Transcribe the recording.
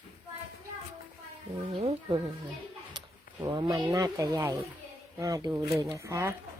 หัวมันน่าจะใหญ่ น่าดูเลยนะคะ